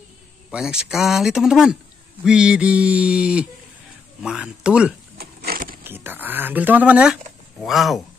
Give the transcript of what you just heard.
Banyak sekali teman-teman. Widih, mantul. Kita ambil teman-teman ya. Wow.